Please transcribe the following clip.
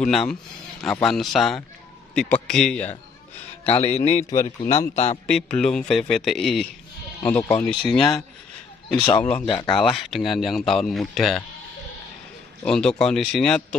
2006 Avanza tipe G ya. Kali ini 2006 tapi belum VVTi. Untuk kondisinya insya Allah nggak kalah dengan yang tahun muda. Untuk kondisinya.